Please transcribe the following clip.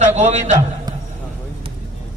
Govinda.